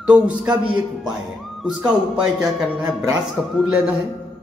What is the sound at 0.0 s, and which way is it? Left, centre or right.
Speech, centre.